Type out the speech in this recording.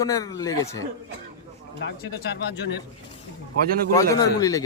জনের লেগেছে? লাগছে তো 4-5 জনের। কজনের গুলি? কজনের গুলি লেগেছে?